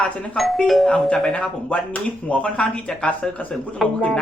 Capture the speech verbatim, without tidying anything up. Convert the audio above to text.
ใช่นะครับปิ้งเอาหัวใจไปนะครับผมวันนี้หัวค่อนข้างที่จะกระเซอะกระเซิงพูดตรงๆก็คือ